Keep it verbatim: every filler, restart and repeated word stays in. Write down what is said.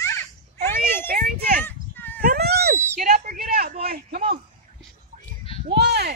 Hurry, Barrington. Come on. Get up or get out, boy. Come on. One.